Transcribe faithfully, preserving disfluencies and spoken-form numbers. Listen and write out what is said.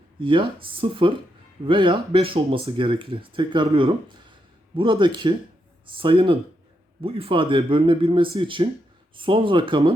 ya sıfır veya beş olması gerekli. Tekrarlıyorum. Buradaki sayının bu ifadeye bölünebilmesi için son rakamın